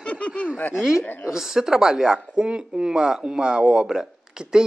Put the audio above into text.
E você trabalhar com uma obra que tem